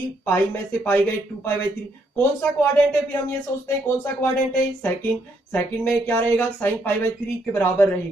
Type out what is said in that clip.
पाई में से पाई गए 2 पाई बाई 3। कौन सा क्वाड्रेंट है? फिर हम ये सोचते हैं कौन सा क्वाड्रेंट है, सेकंड। सेकंड में क्या रहेगा, sine pi by 3 के बराबर रहेगा।